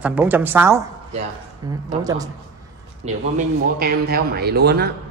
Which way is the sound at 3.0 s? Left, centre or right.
Right.